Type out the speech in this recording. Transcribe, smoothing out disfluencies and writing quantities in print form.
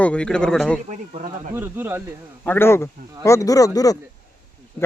ಹೋಗು, ಈ ಕಡೆ ಬರಬೇಡ, ಹೋಗು. ದೂರ ದೂರ ಅಲ್ಲಿ. ಆ ಕಡೆ ಹೋಗು, ಹೋಗು, ದೂರ ಹೋಗು, ದೂರ ಹೋಗು.